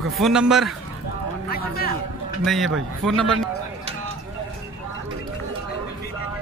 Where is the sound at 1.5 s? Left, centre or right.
Left.